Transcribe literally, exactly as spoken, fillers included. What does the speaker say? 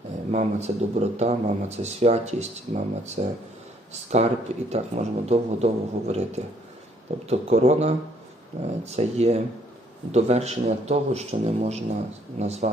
Мама – це доброта, мама – це святість, мама – це скарб, і так можемо довго-довго говорити. Тобто корона – це є довершення того, що не можна назвати.